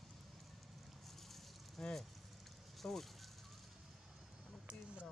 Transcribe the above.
ហេទូច។ ទាញ។